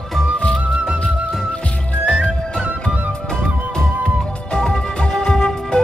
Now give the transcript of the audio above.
(no speech)